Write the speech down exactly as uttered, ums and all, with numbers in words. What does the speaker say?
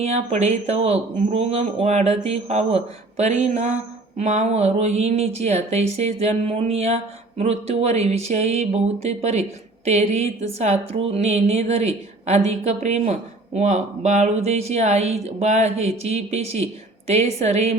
पडे तव मृग वाढती हाव परी न माव रोहिणीचिया. तैसे जन्मोनिया मृत्यूवरी विषयी बहुते परी तेरी सातृ नेणे धरी अधिक प्रेम. बाळुदेशी आई बाळ हेची पेशी ते सरे.